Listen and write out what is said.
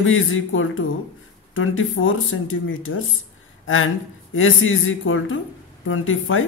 Is equal to 24 centimeters and AC is equal to 25.